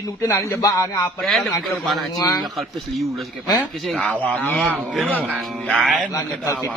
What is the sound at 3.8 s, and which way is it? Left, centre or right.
Speech, centre.